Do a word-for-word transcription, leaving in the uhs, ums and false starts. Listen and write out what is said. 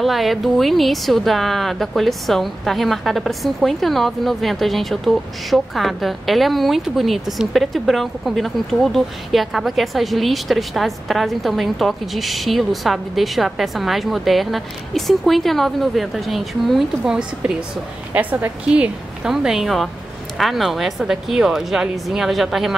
Ela é do início da, da coleção, tá remarcada pra cinquenta e nove reais e noventa centavos, gente, eu tô chocada. Ela é muito bonita, assim, preto e branco combina com tudo e acaba que essas listras tá, trazem também um toque de estilo, sabe? Deixa a peça mais moderna. E cinquenta e nove reais e noventa centavos, gente, muito bom esse preço. Essa daqui também, ó. Ah, não, essa daqui, ó, já lisinha, ela já tá remarcada.